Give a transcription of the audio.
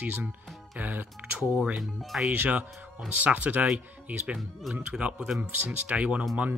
Season tour in Asia on Saturday. He's been linked up with them since day one on Monday.